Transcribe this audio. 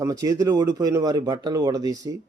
తమ చేతిలో ఓడిపోయిన వారి బట్టలు ఊడదీసి.